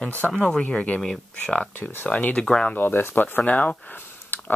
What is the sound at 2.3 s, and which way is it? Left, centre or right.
Speech, centre.